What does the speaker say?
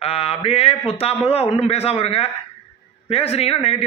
அப்படியே பொத்தாம்பதுவாக ஒன்றும் பேசாமல் இருங்க. பேசுனீங்கன்னா நெகட்டிவ்.